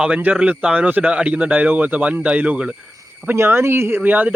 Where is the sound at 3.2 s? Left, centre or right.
Right.